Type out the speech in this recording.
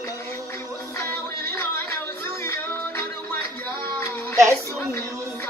Ẹsunu.